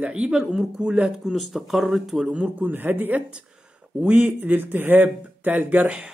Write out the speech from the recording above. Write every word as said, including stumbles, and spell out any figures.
اللعيبة، الأمور كلها تكون استقرت والأمور تكون هدئت، والالتهاب بتاع الجرح.